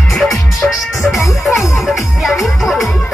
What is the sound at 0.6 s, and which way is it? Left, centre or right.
Music, left.